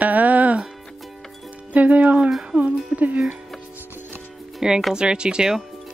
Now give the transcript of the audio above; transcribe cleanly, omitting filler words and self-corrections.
Oh, there they are, all over there. Your ankles are itchy too?